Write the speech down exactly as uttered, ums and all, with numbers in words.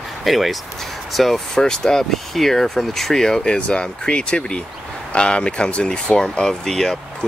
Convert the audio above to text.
Anyways, so first up here from the trio is um, Creativity. Um, it comes in the form of the uh,